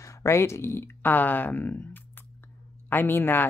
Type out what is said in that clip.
Right? I mean that.